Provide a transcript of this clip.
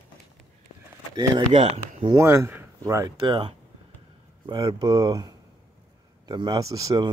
Then I got one right there, right above the master cylinder.